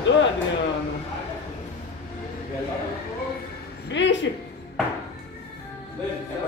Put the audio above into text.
Adriano. Vixe!